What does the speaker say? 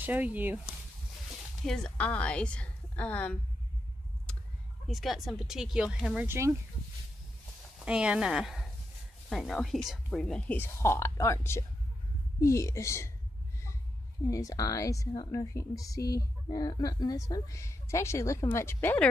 Show you his eyes. He's got some petechial hemorrhaging, and I know he's breathing. He's hot, aren't you? Yes. In his eyes, I don't know if you can see. No, not in this one. It's actually looking much better.